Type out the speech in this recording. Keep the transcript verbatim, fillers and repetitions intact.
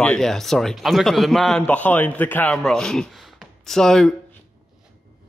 Right, yeah, sorry. I'm looking at the man behind the camera. So,